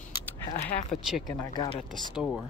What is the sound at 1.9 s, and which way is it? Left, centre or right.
Speech, centre.